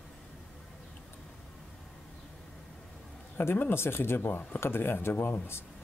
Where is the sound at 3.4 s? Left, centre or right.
Left.